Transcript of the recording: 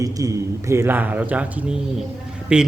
กี่เพลาแล้วจ้าที่นี่ ปี